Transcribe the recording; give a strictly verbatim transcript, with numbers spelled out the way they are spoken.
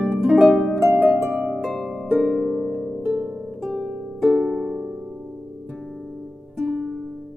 (no speech)